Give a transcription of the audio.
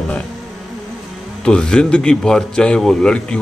है तो ज़िंदगी भर चाहे वो लड़की।